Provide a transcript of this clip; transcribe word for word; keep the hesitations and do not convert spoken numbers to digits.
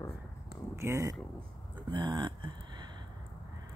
Get that.